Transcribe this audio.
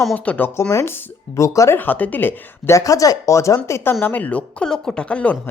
সমস্ত ডকুমেন্টস ব্রোকারের হাতে দিলে দেখা যায় অজান্তেই তার নামে লক্ষ লক্ষ টাকার লোন।